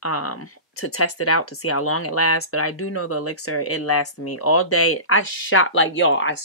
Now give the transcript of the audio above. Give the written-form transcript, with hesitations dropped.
to test it out to see how long it lasts. But I do know the Elixr, it lasts me all day. I shot, like, y'all, I